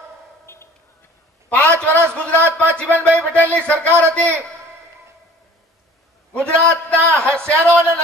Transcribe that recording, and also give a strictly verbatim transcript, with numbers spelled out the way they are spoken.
પાંચ વર્ષ ગુજરાતમાં ચિમનભાઈ પટેલની સરકાર હતી. ગુજરાતના શહેરો અને